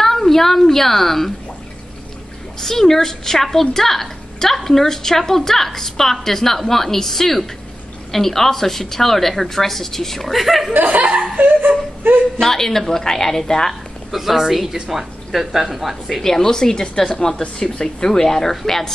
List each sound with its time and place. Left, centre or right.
0.0 s a woman's voice: centre
2.6 s a woman's voice: centre
10.7 s chuckle: right
12.1 s a woman's voice: right
12.4 s a woman's voice: centre
14.1 s speech: centre
16.3 s a woman's voice: centre